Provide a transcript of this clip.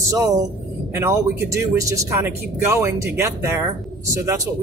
Sol, and all we could do was just kind of keep going to get there. So that's what we